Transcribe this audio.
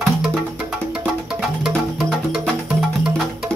(no speech)